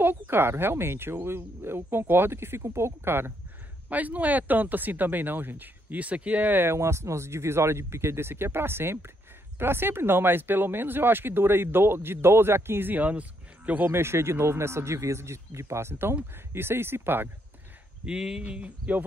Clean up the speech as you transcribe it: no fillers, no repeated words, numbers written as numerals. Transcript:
Pouco caro, realmente. Eu concordo que fica um pouco caro. Mas não é tanto assim também não, gente. Isso aqui é umas divisórias de piquete desse aqui é para sempre. Para sempre não, mas pelo menos eu acho que dura aí de 12 a 15 anos que eu vou mexer de novo nessa divisa de pasto. Então, isso aí se paga. E eu